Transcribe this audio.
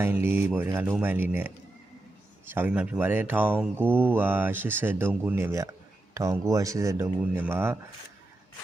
င်လေးပေါ့။ဒီကလုံးပိုင်လေးနဲ့ရှာပြီးမှဖြစ်ပါတယ်1983ခုနှစ်ဗျ။1983ခုနှစ်မှာ။